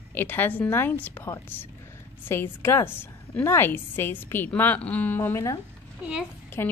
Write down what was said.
It has 9 spots, says Gus. Nice, says Pete. Momina? Yes. Can